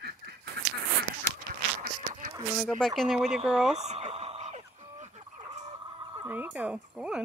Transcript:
You want to go back in there with your girls? There you go. Go on.